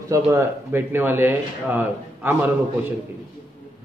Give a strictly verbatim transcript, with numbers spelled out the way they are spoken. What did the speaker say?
सब बैठने वाले हैं आमरण उपोषण के लिए।